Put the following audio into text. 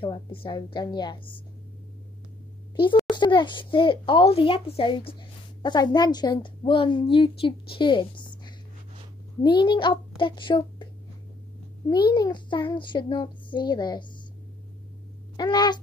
Episode, and yes, people think that all the episodes that I mentioned were on YouTube Kids, meaning fans should not see this. And last